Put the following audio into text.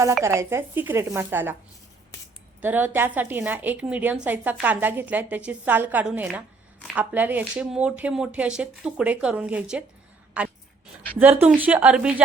करायचा आहे सिक्रेट मसाला. तर त्यासाठी ना एक मीडियम साईजचा कांदा घेतला आहे, त्याची साल काढून आहे ना आपल्याला याचे मोठे मोठे असे तुकडे करून घ्यायचे. आणि जर तुमची अरबी